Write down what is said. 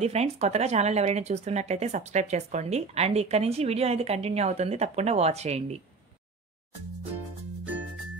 Friends, కొత్తగా channel ఎవరైనా చూస్తున్నట్లయితే సబ్స్క్రైబ్ చేసుకోండి. అండ్ ఇక్కడ నుంచి వీడియో అనేది కంటిన్యూ అవుతుంది, తప్పకుండా వాచ్ చేయండి.